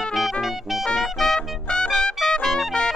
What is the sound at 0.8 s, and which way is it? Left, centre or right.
Music, centre.